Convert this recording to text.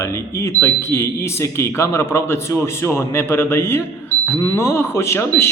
І такий, і сякий. Камера, правда, цього всього не передає, но хоча б.